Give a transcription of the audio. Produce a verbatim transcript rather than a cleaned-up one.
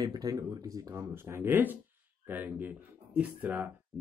बिठाएंगे और किसी काम में उसको एंगेज करेंगे। इस तरह।